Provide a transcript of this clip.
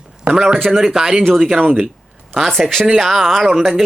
നമ്മളവിടെ ചെന്നൊരു കാര്യം ചോദിക്കണമെങ്കിൽ ആ സെക്ഷനിൽ ആ ആളുണ്ടെങ്കിൽ.